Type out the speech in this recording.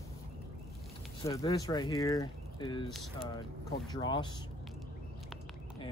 So this right here is called dross.